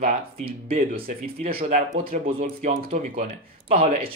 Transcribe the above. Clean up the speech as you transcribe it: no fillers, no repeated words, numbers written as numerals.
و فیل B2، سفید فیلش رو در قطر بزرگ فیانکتو می‌کنه و حالا.